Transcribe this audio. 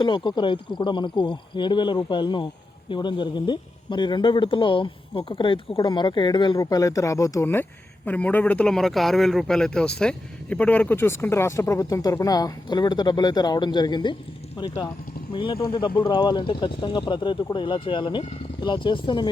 ఒక్కొక్క రైతుకు కూడా మనకు 7,000 రూపాయలను ఇవ్వడం జరిగింది. మరి రెండో విడతలో ఒక్కొక్క రైతుకు కూడా మరొక 7,000 రూపాయలు అయితే రాబోతూ ఉన్నాయి. మరి మూడో విడతలో మరొక 6,000 రూపాయలు అయితే వస్తాయి. ఇప్పటి వరకు చూసుకుంటే రాష్ట్ర ప్రభుత్వం తరపున తొలి విడత డబ్బులు అయితే రావడం జరిగింది. మరి ఇక మిగిలినటువంటి డబ్బులు రావాలంటే ఖచ్చితంగా ప్రతి రైతు కూడా ఇలా చేయాలని, ఇలా చేస్తేనే.